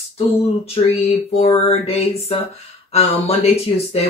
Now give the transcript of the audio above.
2, 3, 4 days, Monday, Tuesday,